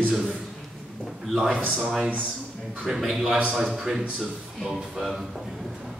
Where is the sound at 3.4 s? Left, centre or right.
Right.